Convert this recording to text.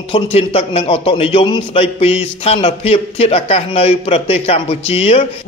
ធនធានទឹកនិងឧតុនិយមស្ដីពីស្ថានភាពធាតុអាកាសនៅប្រទេសកម្ពុជា។